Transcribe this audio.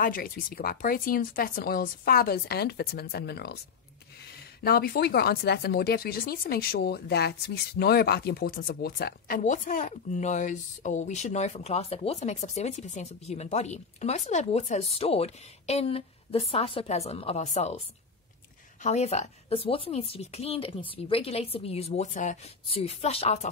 We speak about proteins, fats and oils, fibers, and vitamins and minerals. Now, before we go on to that in more depth, we just need to make sure that we know about the importance of water. And water knows, or we should know from class, that water makes up 70% of the human body. And most of that water is stored in the cytoplasm of our cells. However, this water needs to be cleaned, it needs to be regulated. We use water to flush out our